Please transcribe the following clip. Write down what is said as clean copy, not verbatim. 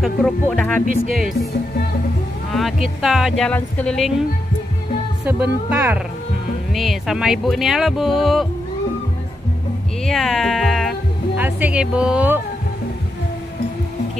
Kerupuk udah habis guys. Nah, kita jalan sekeliling sebentar. Nih sama ibu nih, halo Bu. Iya, asik ibu.